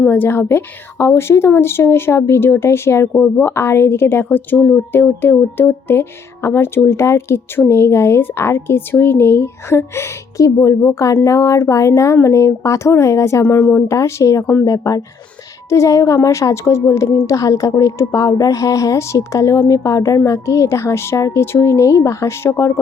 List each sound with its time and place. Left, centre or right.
0.1 s a woman's voice: left
13.4 s a woman's voice: left